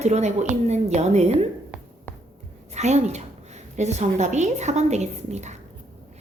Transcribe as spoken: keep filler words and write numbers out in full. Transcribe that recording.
드러내고 있는 연은 사연이죠. 그래서 정답이 사 번 되겠습니다.